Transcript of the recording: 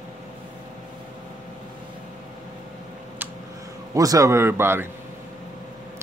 What's up, everybody?